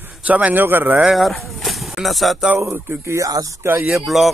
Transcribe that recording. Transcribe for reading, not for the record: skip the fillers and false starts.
सब एंजॉय कर रहा है यार। कहना चाहता हूँ क्योंकि आज का ये ब्लॉग।